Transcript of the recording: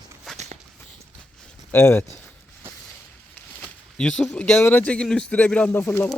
Evet. Yusuf kenara çekil, üstüne bir anda fırlama.